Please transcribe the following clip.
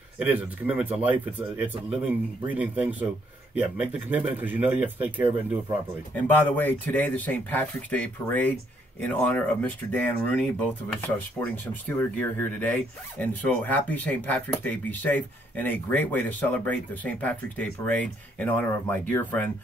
It is. It's a commitment to life. It's a living, breathing thing. So, yeah, make the commitment because you know you have to take care of it and do it properly. And by the way, today, the St. Patrick's Day Parade in honor of Mr. Dan Rooney. Both of us are sporting some Steeler gear here today. And so happy St. Patrick's Day. Be safe. And a great way to celebrate the St. Patrick's Day Parade in honor of my dear friend,